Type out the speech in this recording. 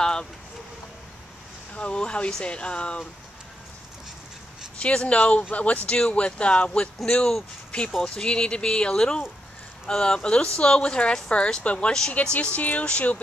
Oh, how you say it? She doesn't know what to do with new people, so you need to be a little slow with her at first. But once she gets used to you, she'll be.